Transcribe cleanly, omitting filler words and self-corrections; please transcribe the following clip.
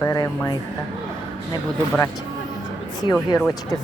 Перемита. Не буду брати ці огірочки.